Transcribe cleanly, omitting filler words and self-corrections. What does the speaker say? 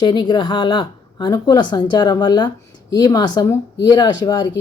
శని గ్రహాల అనుకూల సంచారం వల్ల ఈ మాసము ఈ రాశి వారికి.